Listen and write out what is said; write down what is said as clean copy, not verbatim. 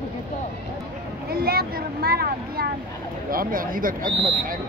إيه اللي آخر الملعب دي يعني؟ يا عم يعني إيدك اجمد حاجة.